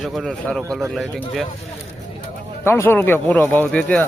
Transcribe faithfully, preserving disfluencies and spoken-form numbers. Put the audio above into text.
શકો છો, સારો કલર લાઇટિંગ છે. ત્રણસો રૂપિયા પૂરો ભાવ થયો છે.